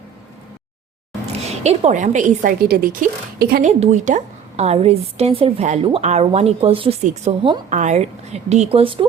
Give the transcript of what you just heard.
এরপরে আমরা এই সার্কিটে দেখি, এখানে দুইটা রেজিস্ট্যান্সের value R1 equals to 6 ohm R D equals to